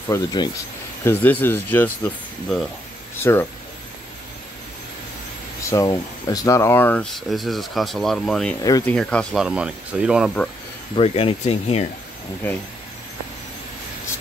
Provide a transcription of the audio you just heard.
For the drinks, because this is just the syrup. So it's not ours. This is costs a lot of money. Everything here costs a lot of money. So you don't want to break anything here. Okay.